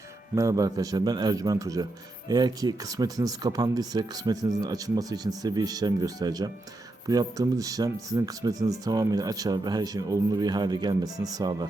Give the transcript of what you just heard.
Merhaba arkadaşlar, ben Ercüment Hoca. Eğer ki kısmetiniz kapandıysa kısmetinizin açılması için size bir işlem göstereceğim. Bu yaptığımız işlem sizin kısmetinizi tamamıyla açar ve her şeyin olumlu bir hale gelmesini sağlar.